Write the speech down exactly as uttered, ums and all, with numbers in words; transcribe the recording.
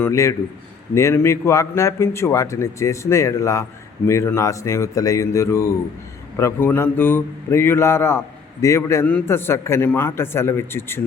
లేడు. నేను మీకు ఆజ్ఞాపించు వాటిని చేసిన ఎడల మీరు నా స్నేహితులయ్యుందురు. ప్రభువునందు ప్రియులారా, దేవుడు ఎంత చక్కని మాట సెలవిచ్చుచున్నాడు.